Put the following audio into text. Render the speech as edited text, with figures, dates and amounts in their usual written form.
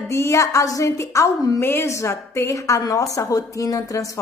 Dia a gente almeja ter a nossa rotina transformada.